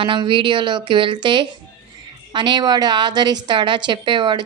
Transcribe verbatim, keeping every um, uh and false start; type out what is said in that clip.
మనం వీడియోలోకి వెళ్తే, అనేవాడు ఆదరిస్తాడా, చెప్పేవాడు.